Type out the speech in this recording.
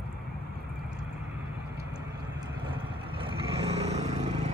(no speech)